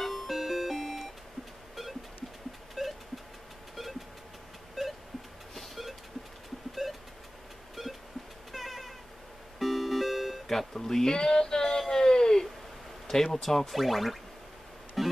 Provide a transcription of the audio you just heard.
Got the lead. Yay! Table Talk 400.